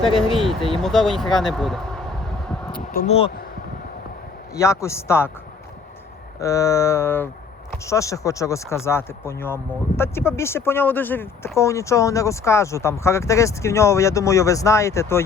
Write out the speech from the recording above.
Перегрієте, і мотору ніхера не буде. Тому якось так. Що ще хочу розказати по ньому? Та типа більше по ньому дуже такого нічого не розкажу. Там характеристики в нього, я думаю, ви знаєте, то.